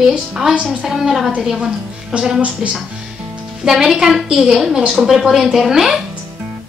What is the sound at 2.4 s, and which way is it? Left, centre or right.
Speech, right.